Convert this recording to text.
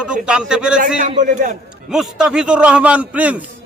জানতে পেরেছি মুস্তাফিজুর রহমান প্রিন্স।